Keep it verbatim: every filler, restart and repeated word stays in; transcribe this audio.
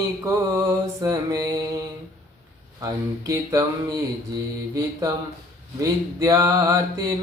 కోసమే అంకితం ఈ జీవితం విద్యార్థి.